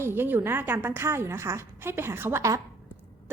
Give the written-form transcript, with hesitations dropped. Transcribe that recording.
ยังอยู่หน้าการตั้งค่าอยู่นะคะ ให้ไปหาคำว่าแอป